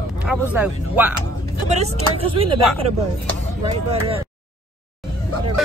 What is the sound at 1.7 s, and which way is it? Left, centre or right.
Speech, right.